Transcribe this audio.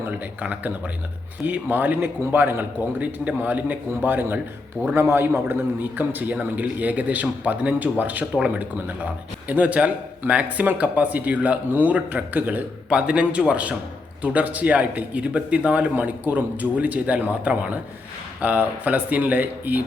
കണക്കെന്ന് പറയുന്നത്. ഈ മാലിന്യ കൂമ്പാരങ്ങൾ, കോൺക്രീറ്റിന്റെ മാലിന്യ കൂമ്പാരങ്ങൾ പൂർണ്ണമായും അവിടെ നിന്ന് നീക്കം ചെയ്യണമെങ്കിൽ ഏകദേശം 15 വർഷത്തോളം എടുക്കുമെന്നുള്ളതാണ്. എന്ന് വെച്ചാൽ മാക്സിമം കപ്പാസിറ്റിയുള്ള 100 ട്രക്കുകൾ 15 വർഷം തുടർച്ചയായിട്ട് 24 മണിക്കൂറും ജോലി ചെയ്താൽ മാത്രമാണ് ഫലസ്തീനിലെ ഈ